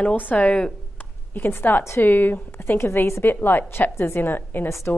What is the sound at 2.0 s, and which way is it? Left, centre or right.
A woman's voice, left.